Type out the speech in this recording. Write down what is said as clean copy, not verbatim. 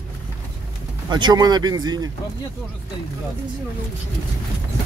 А чем мы на бензине? Во мне тоже стоит газ. Бензину не ушли.